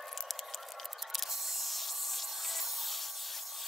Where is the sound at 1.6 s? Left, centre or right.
Centre.